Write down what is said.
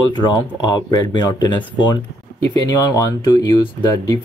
ROM of Redmi Note 10s phone. If anyone want to use the